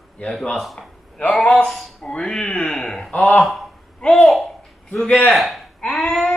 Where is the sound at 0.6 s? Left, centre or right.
Centre.